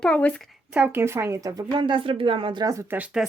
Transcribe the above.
Połysk. Całkiem fajnie to wygląda. Zrobiłam od razu też test.